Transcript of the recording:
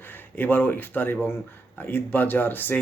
এবারও ইফতার এবং ঈদ বাজার।